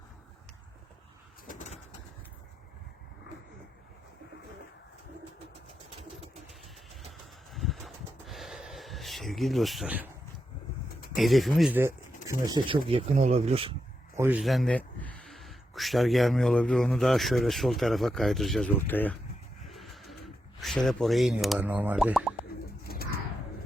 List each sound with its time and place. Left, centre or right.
1.5 s bird: left
7.5 s a sound: centre
11.2 s speech: centre
12.5 s speech: centre
14.2 s a man's voice: centre
19.6 s a sound: centre
22.8 s bird: left